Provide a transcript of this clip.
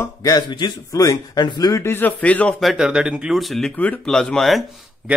Gas which is flowing, and fluid is a phase of matter that includes liquid, plasma and gas.